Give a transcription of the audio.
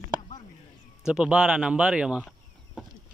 زه په 12 نمبر یم.